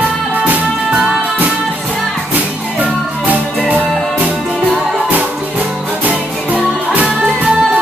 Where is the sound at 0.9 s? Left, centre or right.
Centre.